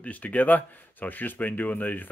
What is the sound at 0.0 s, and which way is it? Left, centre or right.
Speech, left.